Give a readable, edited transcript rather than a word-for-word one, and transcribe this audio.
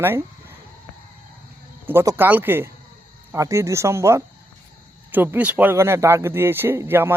গতকালকে 8ই ডিসেম্বর 24 পরগনায় ডাক দিয়েছে যে।